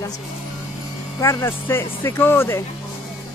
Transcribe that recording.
Guarda ste code.